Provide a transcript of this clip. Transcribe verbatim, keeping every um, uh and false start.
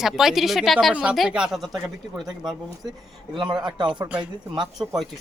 পঁয়ত্রিশশো টাকার মধ্যে থেকে আট হাজার টাকা বিক্রি করে থাকি, বারবার বলছি, এগুলো আমরা একটা অফার প্রাইস দিচ্ছি মাত্র পঁয়ত্রিশ।